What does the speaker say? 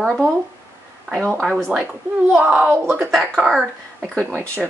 I was like, whoa, look at that card. I couldn't wait to share.